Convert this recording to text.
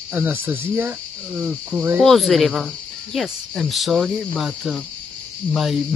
Anastasia Kozyreva. Yes. I'm sorry, but my